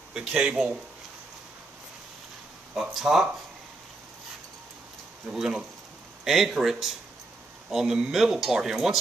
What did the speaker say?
The cable up top, and we're going to anchor it on the middle part here. And once